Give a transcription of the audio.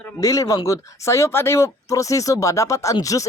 Dili man gud. Sayop ani mo proseso ba, dapat ang juice.